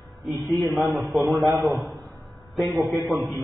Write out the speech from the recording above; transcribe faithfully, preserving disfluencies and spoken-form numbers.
Y sí, hermanos, por un lado, tengo que continuar.